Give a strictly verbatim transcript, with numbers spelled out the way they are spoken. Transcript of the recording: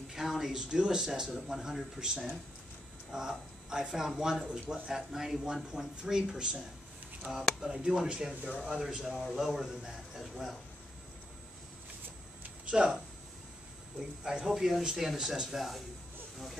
Counties do assess it at one hundred percent. Uh, I found one that was what, at ninety-one point three percent. Uh, but I do understand that there are others that are lower than that as well. So, we, I hope you understand assessed value. Okay.